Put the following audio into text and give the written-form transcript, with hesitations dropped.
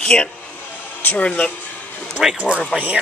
Can't turn the brake rotor by hand.